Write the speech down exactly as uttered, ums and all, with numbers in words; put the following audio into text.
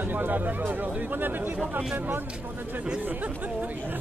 On avait des gouvernements pour notre jeunesse.